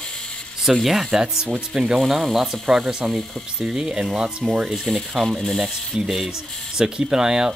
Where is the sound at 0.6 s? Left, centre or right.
Centre.